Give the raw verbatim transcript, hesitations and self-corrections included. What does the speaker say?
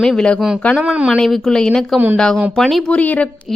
விலகும். கணவன் மனைவிக்குள்ள இணக்கம் உண்டாகும். பணிபுரிகிற.